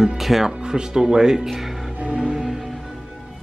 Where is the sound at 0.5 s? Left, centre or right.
Centre.